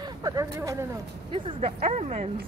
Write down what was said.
What else do you want to know? This is the elements.